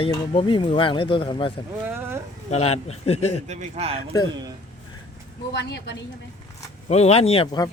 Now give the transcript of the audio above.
บ่มีมือว่างเลยตัวคันว่าซั่น ตลาด แต่ไม่ค่ามันมือ มือวันเงียบกว่านี้ใช่ไหม โอ้ยว่านเงียบครับ